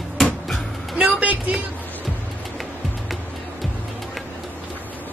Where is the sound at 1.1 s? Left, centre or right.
Right.